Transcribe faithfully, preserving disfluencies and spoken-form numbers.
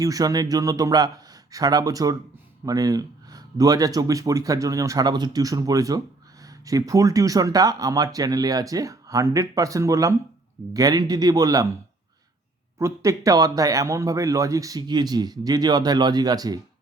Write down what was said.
টিউশনের জন্য তোমরা সারা বছর, মানে দু হাজার চব্বিশ পরীক্ষার জন্য যেমন সারা বছর টিউশন পড়েছো, সেই ফুল টিউশনটা আমার চ্যানেলে আছে। হান্ড্রেড পার্সেন্ট বললাম, গ্যারেন্টি দিয়ে বললাম, প্রত্যেকটা অধ্যায় এমনভাবে লজিক শিখিয়েছি, যে যে অধ্যায় লজিক আছে।